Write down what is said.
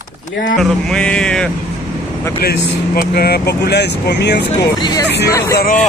Для Мы наклись погулять по Минску. Привет. Всем здорово.